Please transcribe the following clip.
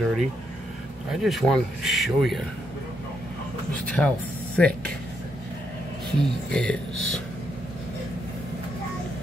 Dirty. I just want to show you just how thick he is.